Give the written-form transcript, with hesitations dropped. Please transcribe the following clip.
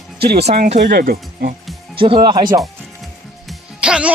这里有3颗热狗啊，这颗还小。看。